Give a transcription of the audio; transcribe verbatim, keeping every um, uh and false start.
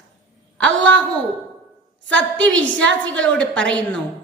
അള്ളാഹു സത്യവിശ്വാസികളോട് പറയുന്നു.